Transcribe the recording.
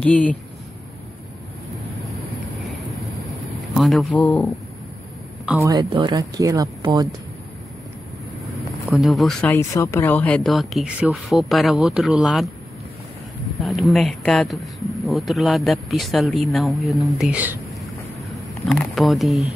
Gui. Quando eu vou ao redor aqui, ela pode. Quando eu vou sair só para ao redor aqui, se eu for para o outro lado, lá do mercado, outro lado da pista ali, não, eu não deixo. Não pode ir.